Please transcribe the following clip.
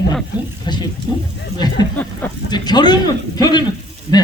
맞고 하셨고, 네. 이제 겨루면. 네.